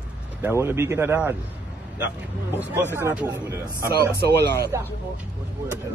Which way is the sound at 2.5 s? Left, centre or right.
Centre.